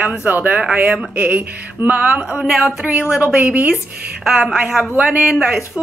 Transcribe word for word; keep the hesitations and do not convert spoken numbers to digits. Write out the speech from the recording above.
I'm Zelda. I am a mom of now three little babies. Um, I have Lennon that is four.